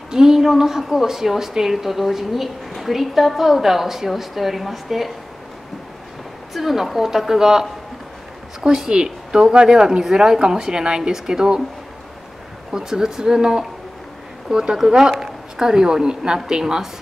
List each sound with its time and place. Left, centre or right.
0.1 s a woman's voice: centre
6.5 s a woman's voice: centre
12.7 s a woman's voice: centre